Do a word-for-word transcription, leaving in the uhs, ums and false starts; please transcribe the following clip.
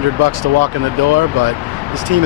Hundred bucks to walk in the door, but this team.